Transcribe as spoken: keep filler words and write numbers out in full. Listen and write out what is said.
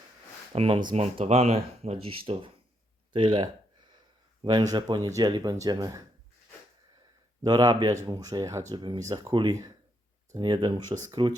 Tam mam zmontowane. Na dziś to tyle. Węże po niedzieli będziemy dorabiać, bo muszę jechać, żeby mi zakuli. Ten jeden muszę skrócić.